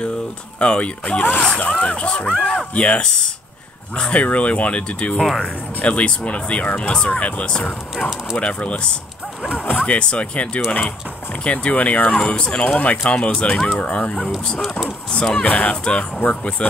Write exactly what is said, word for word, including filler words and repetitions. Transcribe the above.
Oh, you, you don't stop it, just ring. Yes. I really wanted to do at least one of the armless or headless or whateverless. Okay, so I can't do any I can't do any arm moves, and all of my combos that I knew were arm moves. So I'm gonna have to work with this.